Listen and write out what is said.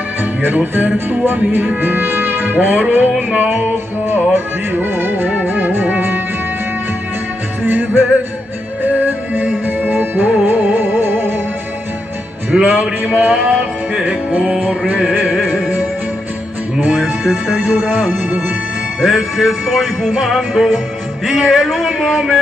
Quiero ser tu amigo por una ocasión. Si ves en mis ojos lágrimas que corren, no es que esté llorando, es que estoy fumando y el humo me